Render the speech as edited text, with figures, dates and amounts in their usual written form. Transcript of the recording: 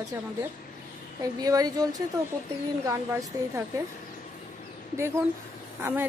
আছে আমাদের। এই বিয়েবাড়ি চলছে তো প্রত্যেকদিন গান বাজতেই থাকে। দেখুন আমার।